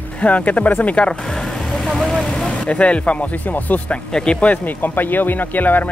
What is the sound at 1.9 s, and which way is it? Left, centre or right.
Speech, centre.